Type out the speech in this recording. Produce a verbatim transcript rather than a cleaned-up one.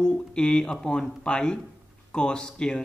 A upon pi cos square.